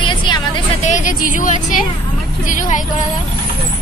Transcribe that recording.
গেছি। আমাদের সাথে এই যে জিজু আছে, জিজু হাই করে দাও।